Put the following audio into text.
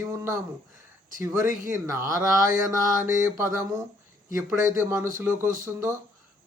ఉన్నాము. చివరికి నారాయణ అనే పదము ఎప్పుడైతే మనసులోకి వస్తుందో.